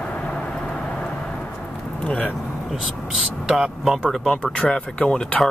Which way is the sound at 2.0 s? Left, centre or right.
Centre.